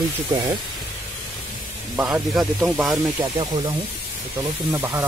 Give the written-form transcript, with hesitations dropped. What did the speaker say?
खुल चुका है, बाहर दिखा देता हूँ बाहर मैं क्या क्या खोला हूँ। तो चलो फिर मैं बाहर।